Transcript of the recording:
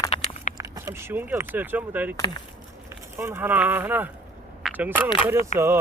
참 쉬운 게 없어요. 전부 다 이렇게 손 하나하나 정성을 들여서.